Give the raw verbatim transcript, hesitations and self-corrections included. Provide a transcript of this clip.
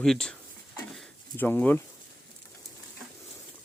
গভীর জঙ্গল।